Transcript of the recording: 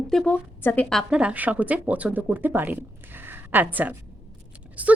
দেবো যাতে আপনারা সহজে পছন্দ করতে পারেন। আচ্ছা, সো।